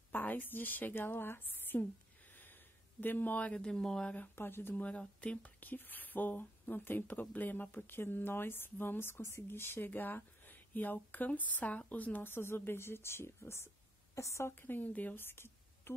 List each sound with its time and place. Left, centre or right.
0.1 s a woman's voice: left
2.3 s a sound: left
3.6 s speech: centre
4.4 s speech: left
4.8 s a woman's voice: left
14.5 s speech: left
15.2 s a sound: left